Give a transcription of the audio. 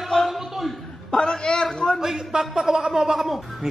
Parang aircon. Uy, backpack, hawakan mo, hawakan mo. May